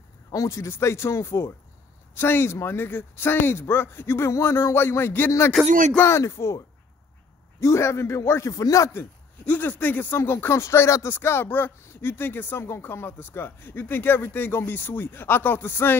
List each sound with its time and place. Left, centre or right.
0.3 s speech: left
6.0 s speech: left
7.6 s speech: left
9.4 s speech: left